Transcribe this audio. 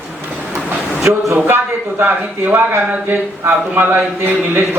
जो झोका देत होता आणि तेव्हा गाणं जे तुम्हाला इथे निलेश.